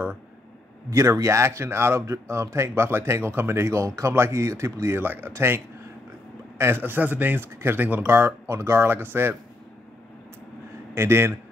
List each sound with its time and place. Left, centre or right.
0.8 s speech: right
6.6 s a man's voice: right
11.0 s speech: right